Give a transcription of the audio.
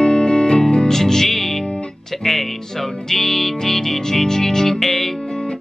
To G to A. So D, D, D, G, G, G, A.